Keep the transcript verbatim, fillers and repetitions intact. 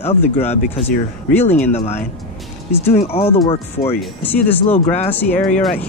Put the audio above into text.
Of the grub, because you're reeling in the line, is doing all the work for you. I see this little grassy area right